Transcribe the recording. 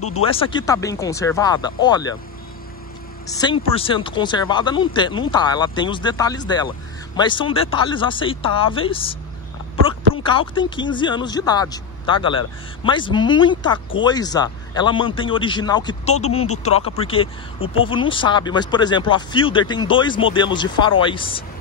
Dudu, essa aqui tá bem conservada? Olha, 100% conservada não tá, ela tem os detalhes dela. Mas são detalhes aceitáveis para um carro que tem 15 anos de idade, tá, galera? Mas muita coisa ela mantém original que todo mundo troca, porque o povo não sabe. Mas, por exemplo, a Fielder tem dois modelos de faróis.